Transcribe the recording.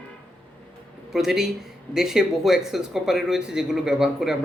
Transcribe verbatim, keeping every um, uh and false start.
প্রতিটি দেশে বহু এক্সচেঞ্জ কোম্পানি রয়েছে যেগুলো ব্যবহার করে আমরা।